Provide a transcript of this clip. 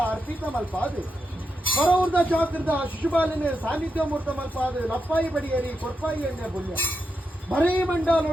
ಅರ್ಪಿತ ಮಲ್ಪಾದು ಪರೌರ್ದ ಚಾಕ್ರದ ಶಿಶುಬಾಲಿನ ಸಾನ್ನಿಧ್ಯ ಮೂರ್ತ ಮಲ್ಪಾದು ಲಪ್ಪಾಯಿ ಬಡಿಯರಿ ಕೊರ್ಪಾಯಿ ಎಣ್ಣೆ ಬುಲ್ಯ ಬರೇ ಮಂಡಾಲ.